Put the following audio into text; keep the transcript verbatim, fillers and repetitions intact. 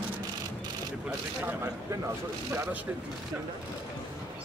Die Politik nicht einmal. Genau, so ist es. Ja, das stimmt. Vielen Dank.